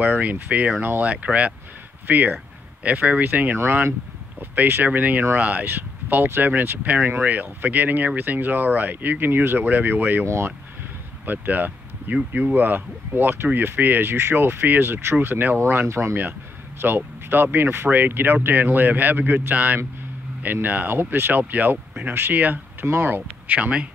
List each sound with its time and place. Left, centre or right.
0.0 s speech: right
10.2 s speech: right
11.2 s speech: right